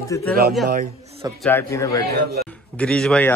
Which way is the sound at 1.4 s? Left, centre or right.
Centre.